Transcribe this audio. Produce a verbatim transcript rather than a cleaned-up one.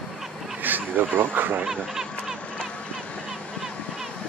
You see the brook right there.